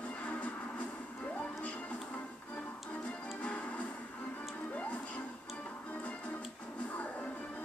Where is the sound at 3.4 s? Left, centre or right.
Centre.